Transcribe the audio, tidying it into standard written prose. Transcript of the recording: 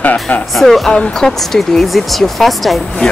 So, Coke Studio, is it your first time here?